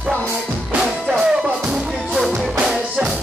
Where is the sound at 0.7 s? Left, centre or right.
Centre.